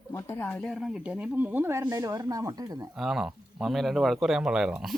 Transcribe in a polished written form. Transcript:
മുട്ട രാവിലെ ഒരെണ്ണം കിട്ടിയാ. നീ ഇപ്പം 3 പേരുണ്ടായാലും ഒരെണ്ണം മുട്ട ഇടുന്നത്. ആണോ മമ്മി? രണ്ട് വഴക്ക് പറയാൻ പാടില്ലായിരുന്നോ?